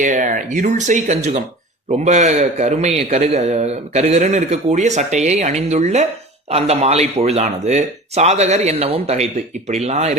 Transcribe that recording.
இருள் செய் கஞ்சுகம், ரொம்ப கருகருன்னு இருக்கக்கூடிய சட்டையை அணிந்துள்ள அந்த மாலை பொழுதானது சாதகர் என்னவும் தகைத்து, இப்படிலாம்.